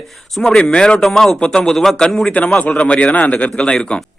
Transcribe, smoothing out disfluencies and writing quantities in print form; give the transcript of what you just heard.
சும்மா அப்படியே மேலோட்டமா ஒரு பொத்தம் பொதுவா கண்மூடித்தனமா சொல்ற மாதிரி தானே அந்த கருத்துக்கள் தான் இருக்கும்.